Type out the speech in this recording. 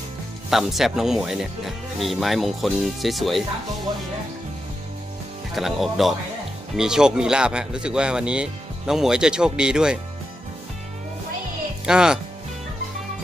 ตำแซบน้องหมวยเนี่ยนะมีไม้มงคลสวยๆกำลังออกดอก มีโชคมีลาภฮะรู้สึกว่าวันนี้น้องหมวยจะโชคดีด้วย